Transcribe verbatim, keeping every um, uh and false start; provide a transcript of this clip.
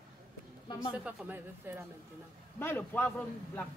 Maman. Je ne sais pas comment elle veut faire là maintenant. Mets le poivre blanc.